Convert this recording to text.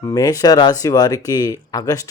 మేషరాశి వారికి ఆగస్టు.